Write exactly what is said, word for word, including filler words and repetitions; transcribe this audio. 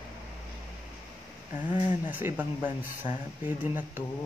Ah, nasa ibang bansa. Pwede na to.